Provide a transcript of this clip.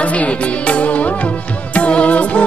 হেরিল।